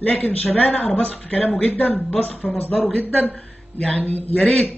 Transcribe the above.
لكن شبانه أنا بثق في كلامه جدا، بثق في مصدره جدا، يعني يا ريت.